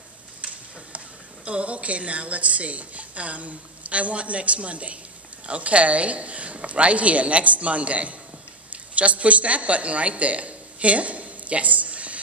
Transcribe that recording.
Oh, okay, now, let's see. I want next Monday. Okay, right here, next Monday. Just push that button right there. Here? Yes.